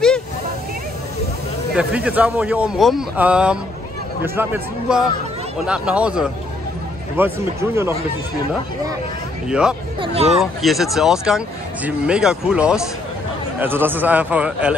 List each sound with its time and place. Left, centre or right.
1.8 s speech: centre
9.5 s speech: centre
9.9 s speech: centre
10.4 s speech: centre